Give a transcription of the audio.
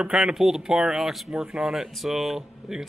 Kind of pulled apart. Alex working on it, so you can